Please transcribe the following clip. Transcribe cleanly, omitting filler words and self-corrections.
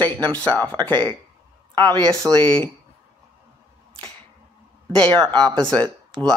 Satan himself. Okay, obviously, they are opposite.